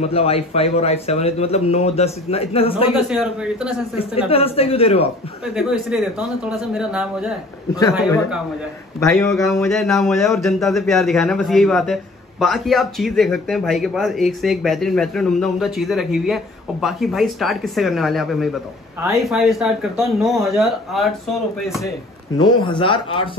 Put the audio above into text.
मतलब i5 और i7 है तो मतलब 9-10 इतना सस्ता, 9-10 हजार रुपए, इतना सस्ता, इतना सस्ता क्यों दे रहे हो आप? तो देखो इसलिए देता हूँ ना, थोड़ा सा मेरा नाम हो जाए और भाइयों का काम हो जाए, भाइयों का काम हो जाए, नाम हो जाए और जनता से प्यार दिखाना, बस यही बात है। बाकी आप चीज़ देख सकते हैं भाई के पास एक से एक बेहतरीन बेहतरीन उम्दा उम्दा चीज़ें रखी हुई हैं। और बाकी भाई स्टार्ट किससे करने वाले हैं आप हमें बताओ। i5 start करता हूँ 9,800 रुपये से। 9,800।